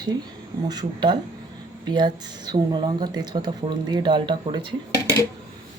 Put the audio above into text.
মসুর ডাল, পেঁয়াজ, শুকনো লঙ্কা, তেজপাতা ফোড়ন দিয়ে ডালটা করেছি।